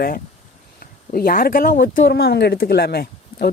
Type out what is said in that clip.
யாருக்கெல்லாம் ஒத்து வருமோ அவங்க எடுத்துக்கலாமே.